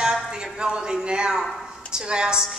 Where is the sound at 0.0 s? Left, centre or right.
Centre.